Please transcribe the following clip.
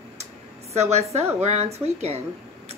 So what's up? We're on Tweaking.